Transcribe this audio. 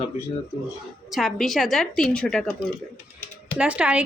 26,300। 26,300 টাকা পড়বে। লাস্ট আরেক।